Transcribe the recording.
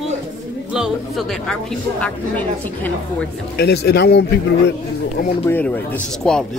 Low so that our people, our community can afford them. And I want people to, I want to reiterate, this is quality.